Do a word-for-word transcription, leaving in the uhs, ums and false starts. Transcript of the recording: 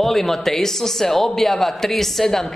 Volimo te, Isuse, objava tri sedam.